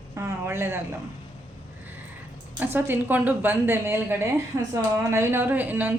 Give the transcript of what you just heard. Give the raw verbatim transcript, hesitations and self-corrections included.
ಹಾಂ, ಒಳ್ಳೇದಾಗ್ಲಮ್ಮ. ಸೊ ತಿನ್ಕೊಂಡು ಬಂದೆ ಮೇಲ್ಗಡೆ. ಸೊ ನವೀನ್ ಅವರು ಇನ್ನೊಂದು.